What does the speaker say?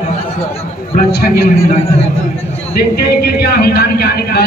बड़ा अच्छा गेम हमदान का। देखते हैं कि क्या हमदान के आने के बाद।